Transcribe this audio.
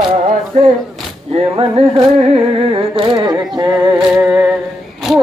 से ये मंजर देखे।